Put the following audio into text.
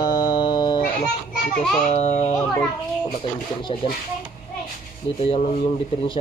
Ano, dito sa board, wala tayong diferensya dyan. Dito yung diferensya.